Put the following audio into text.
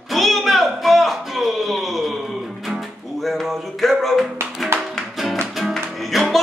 Do meu quarto, o relógio quebrou e o